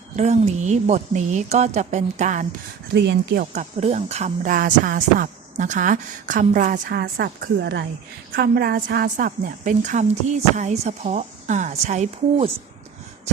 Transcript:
เรื่องนี้บทนี้ก็จะเป็นการเรียนเกี่ยวกับเรื่องคำราชาศัพท์นะคะคำราชาศัพท์คืออะไรคำราชาศัพท์เนี่ยเป็นคำที่ใช้เฉพาะใช้พูด